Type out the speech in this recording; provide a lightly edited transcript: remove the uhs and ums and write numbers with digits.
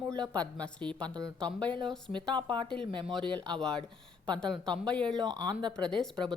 1993లో Padmashri, 1990లో Smita Patil memorial award, 1997లో Andhra Pradesh ప్రభుత్వ.